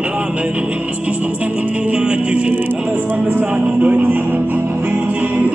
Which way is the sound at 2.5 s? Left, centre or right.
Right.